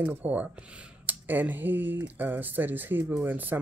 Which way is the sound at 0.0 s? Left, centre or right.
Right.